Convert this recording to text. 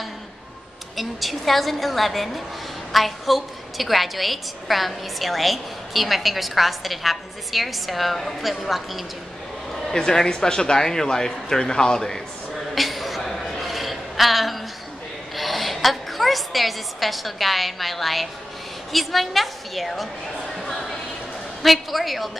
In 2011, I hope to graduate from UCLA. Keep my fingers crossed that it happens this year, so hopefully I'll be walking in June. Is there any special guy in your life during the holidays? Of course there's a special guy in my life. He's my nephew. My 4-year-old.